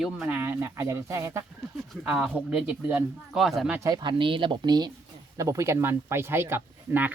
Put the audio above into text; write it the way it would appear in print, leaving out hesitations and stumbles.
ยุมานาเนี่ยอาจจะใช้แค่สัก6 เดือน7 เดือน ก็สามารถใช้พันธุ์นี้ระบบนี้ ระบบพืชกันมันไปใช้กับนา